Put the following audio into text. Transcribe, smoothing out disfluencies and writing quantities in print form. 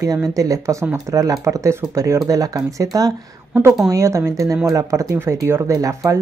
Rápidamente les paso a mostrar la parte superior de la camiseta. Junto con ello también tenemos la parte inferior de la falda.